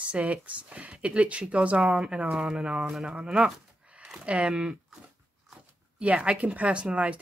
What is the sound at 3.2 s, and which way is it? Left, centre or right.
Speech, centre.